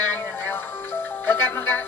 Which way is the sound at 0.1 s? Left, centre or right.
Left.